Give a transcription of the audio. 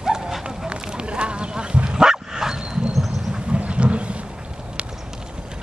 Brava.